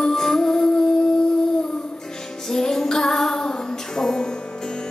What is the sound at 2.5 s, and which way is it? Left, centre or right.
Music, centre.